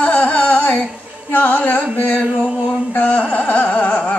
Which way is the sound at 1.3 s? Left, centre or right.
Left.